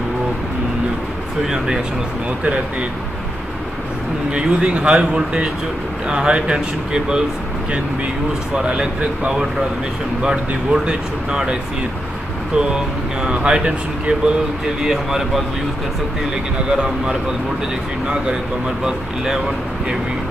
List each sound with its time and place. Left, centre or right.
4.3 s speech: centre
8.5 s speech: centre
12.5 s speech: centre
14.8 s speech: centre
16.7 s speech: centre
18.9 s speech: centre